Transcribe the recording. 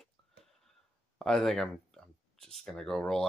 I think I'm just gonna go roll